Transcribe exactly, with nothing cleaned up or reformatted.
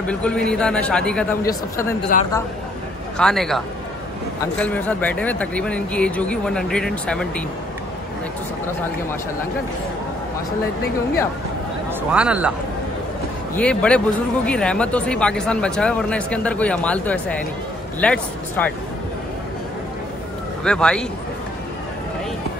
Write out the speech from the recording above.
बिल्कुल भी नहीं था, ना शादी का था, मुझे सबसे ज़्यादा इंतज़ार था खाने का। अंकल मेरे साथ बैठे हुए, तकरीबन इनकी एज होगी one hundred and seventeen, एक सौ सत्रह साल के माशाल्लाह। अंकल माशाल्लाह इतने के होंगे आप, सुभान अल्लाह। ये बड़े बुज़ुर्गों की रहमतों से ही पाकिस्तान बचा है, वरना इसके अंदर कोई अमाल तो ऐसा है नहीं। Let's start. अबे भाई।